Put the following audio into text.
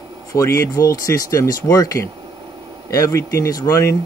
48 volt system is working. Everything is running.